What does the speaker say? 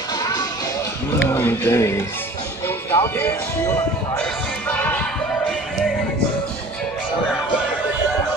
Oh, dang.